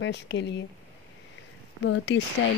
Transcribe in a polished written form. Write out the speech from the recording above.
के लिए बहुत ही स्टाइलिश।